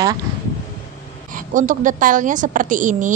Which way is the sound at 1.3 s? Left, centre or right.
Right.